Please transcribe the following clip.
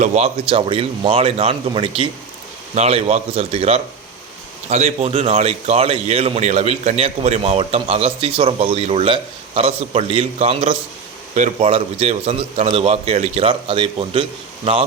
வாக்குச்சாவடியில் மாலை 4 மணிக்கு நாளை வாக்கு செலுத்துகிறார். அதேபோன்று நாளை காலை 7 மணி அளவில் கன்னியாகுமரி மாவட்டம் அகஸ்தீஸ்வரம் பகுதியில் உள்ள அரசு பள்ளியில் காங்கிரஸ் வேட்பாளர் விஜய் வசந்த் தனது வாக்கை அளிக்கிறார். அதேபோன்று.